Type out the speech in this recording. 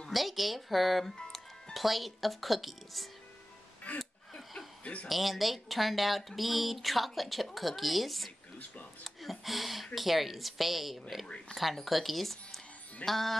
They gave her a plate of cookies. And they turned out to be chocolate chip cookies. Carrie's favorite kind of cookies.